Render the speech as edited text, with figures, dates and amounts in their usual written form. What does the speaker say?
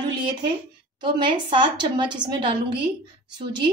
लिए थे तो मैं 7 चम्मच इसमें डालूंगी सूजी।